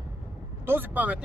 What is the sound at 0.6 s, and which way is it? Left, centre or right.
Speech, right.